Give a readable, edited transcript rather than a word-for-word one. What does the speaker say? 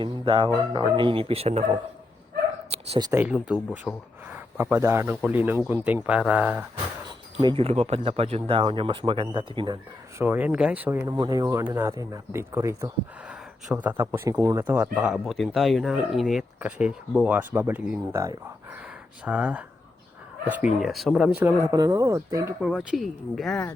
Yung dahon na ninipisan ako sa style ng tubo. So papadaanan ko rin ng gunting para medyo lumapad-lapad yung dahon niya, mas maganda tignan. So ayan guys, so yan muna yung ano natin, update ko rito. So tatapusin ko muna to at baka abutin tayo ng init kasi bukas babalik din tayo sa Las Piñas. So maraming salamat sa panonood. Thank you for watching. God.